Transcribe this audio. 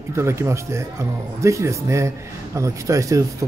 いただきまして、ぜひですね、期待していると。